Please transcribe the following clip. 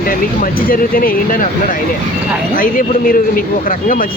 అంటే మీకు మంచి జరిగితేనే ఏంటి అని అంటున్నాడు ఆయనే. అయితే ఇప్పుడు మీరు మీకు ఒక రకంగా మంచి.